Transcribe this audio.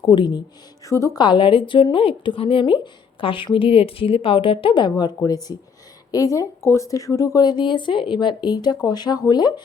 করিনি, শুধু কালারের জন্য একটুখানি আমি কাশ্মীরি রেড চিলি পাউডারটা ব্যবহার করেছি। এই যে কষতে শুরু করে দিয়েছে। এবার এইটা কষা হলে।